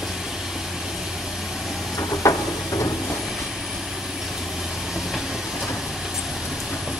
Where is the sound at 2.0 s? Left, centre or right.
Left.